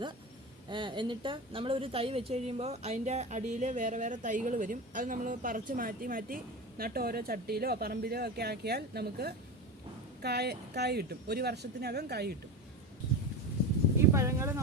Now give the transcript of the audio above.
എന്നിട്ട് നമ്മളൊരു തൈ വെച്ച് കഴിയുമ്പോൾ അതിന്റെ അടിയിൽ വേറെ വേറെ തൈകൾ വരും. അത് നമ്മൾ പറിച്ച് മാറ്റി മാറ്റി നട്ട് ഓരോ ചട്ടിയിലോ പറമ്പിലോ ഒക്കെ ആക്കിയാൽ നമുക്ക് കായ കിട്ടും. ഒരു വർഷത്തിനകം കായ കിട്ടും. ഈ പഴങ്ങൾ.